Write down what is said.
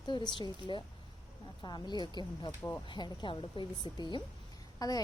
ഒരു സ്ട്രീറ്റിൽ ഫാമിലിയൊക്കെ ഉണ്ട്. അപ്പോൾ ഇടയ്ക്ക് അവിടെ പോയി വിസിറ്റ് ചെയ്യും. അത്.